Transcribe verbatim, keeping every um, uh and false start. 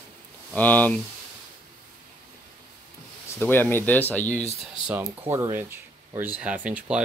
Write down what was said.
Um, so the way I made this, I used some quarter inch or just half inch plywood.